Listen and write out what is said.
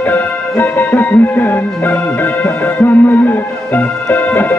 Kakunchani, kamayuqta.